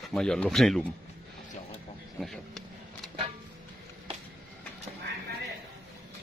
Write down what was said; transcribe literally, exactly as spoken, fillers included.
มาหย่อนลงในหลุม นะครับ